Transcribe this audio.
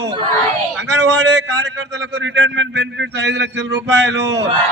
అంగన్వాడీ కార్యకర్తలకు retirement benefits 5 లక్షల రూపాయలు.